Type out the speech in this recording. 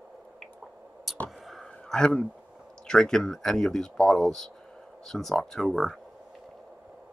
I haven't drinking any of these bottles since October.